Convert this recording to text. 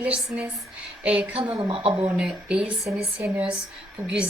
Bilirsiniz. Kanalıma abone değilseniz henüz bu güzel.